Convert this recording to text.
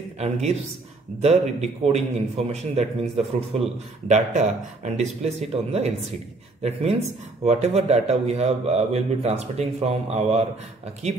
And gives the decoding information, that means the fruitful data, and displays it on the LCD. That means whatever data we have will be transmitting from our keypad.